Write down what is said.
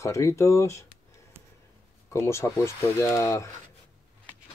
Jarritos, cómo se ha puesto ya.